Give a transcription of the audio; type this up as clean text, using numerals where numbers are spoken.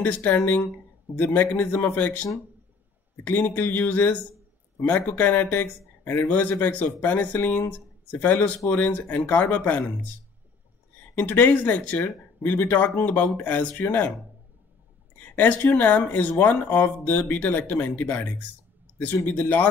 Understanding the mechanism of action, the clinical uses, pharmacokinetics, and adverse effects of penicillins, cephalosporins, and carbapenems. In today's lecture, we'll be talking about Aztreonam. Aztreonam is one of the beta-lactam antibiotics. This will be the last